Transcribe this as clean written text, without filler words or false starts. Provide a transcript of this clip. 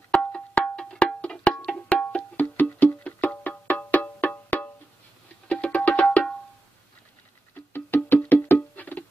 (no speech)